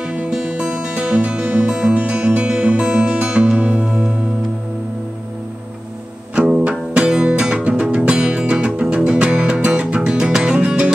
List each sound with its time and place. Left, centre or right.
0.0 s music: right
6.3 s music: centre